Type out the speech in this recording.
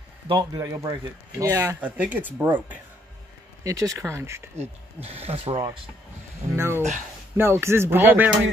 Don't do that. You'll break it. Yeah. I think it's broke. It just crunched. That's rocks. No. No, because this ball bearing.